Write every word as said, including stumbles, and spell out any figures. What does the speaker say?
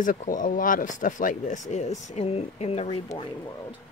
Physical a lot of stuff like this is in, in the reborning world.